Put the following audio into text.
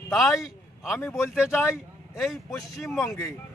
তাই আমি বলতে চাই, এই পশ্চিমবঙ্গে